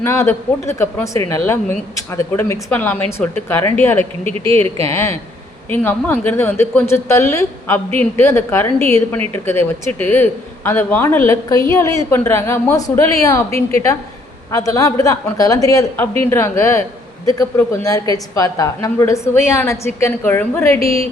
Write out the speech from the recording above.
நான் அதை போட்டதுக்கப்புறம் சரி நல்லா அதை கூட மிக்ஸ் பண்ணலாமேன்னு சொல்லிட்டு கரண்டியால் கிண்டிக்கிட்டே இருக்கேன். எங்கள் அம்மா அங்கேருந்து வந்து கொஞ்சம் தள்ளு அப்படின்ட்டு அந்த கரண்டி இது பண்ணிகிட்டு இருக்கிறத வச்சுட்டு அந்த வாணலில் கையாலே இது பண்ணுறாங்க. அம்மா சுடலையா அப்படின்னு கேட்டால், அதெல்லாம் அப்படி தான், உனக்கு அதெல்லாம் தெரியாது அப்படின்றாங்க. அதுக்கப்புறம் கொஞ்ச நேரம் கழித்து பார்த்தா நம்மளோட சுவையான சிக்கன் குழம்பு ரெடி.